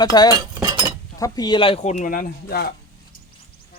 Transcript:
ใช้ ทัพพีอะไรคนวันนั้นย่า